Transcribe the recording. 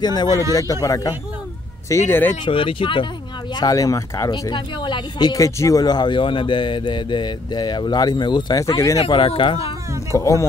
Tiene vuelos directos para acá. Sí, derecho, derechito. Salen más caros, sí. Y qué chivo los aviones de Volaris me gustan. Este que viene para acá. ¿Cómo?